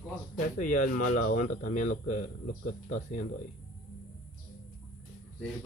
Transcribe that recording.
Eso ya es mala onda también lo que está haciendo ahí. Sí.